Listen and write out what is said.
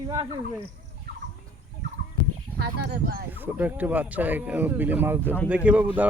ছোট একটা বাচ্চা বিলে মাছ ধরছে। দেখি বাবু।